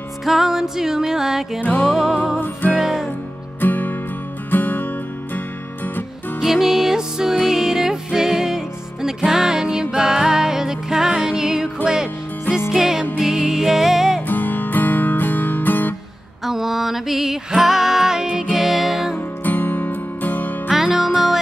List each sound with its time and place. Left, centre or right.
0.2 s music: centre
3.6 s music: left
6.4 s music: centre
14.2 s music: left
16.4 s music: centre
19.1 s music: left
20.6 s music: centre